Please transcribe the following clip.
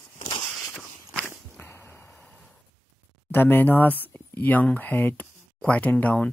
The Myna's young head quietened down.